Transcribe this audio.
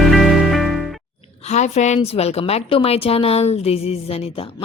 Hi friends, welcome back to my channel. This is Anitha.